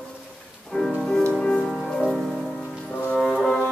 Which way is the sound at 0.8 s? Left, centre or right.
Centre.